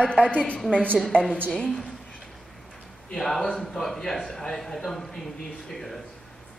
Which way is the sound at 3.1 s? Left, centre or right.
Centre.